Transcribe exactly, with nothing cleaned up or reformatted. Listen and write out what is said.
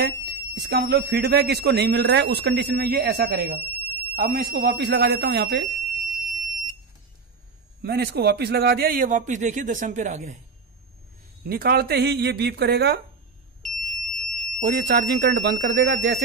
इसका मतलब फीडबैक इसको नहीं मिल रहा है, उस कंडीशन में ये ऐसा करेगा। अब मैं इसको वापस लगा देता हूं, यहाँ पे मैंने इसको वापस लगा दिया, ये वापस देखिए दस एम्पियर आ गया है। निकालते ही ये बीप करेगा और ये चार्जिंग करंट बंद कर देगा। जैसे।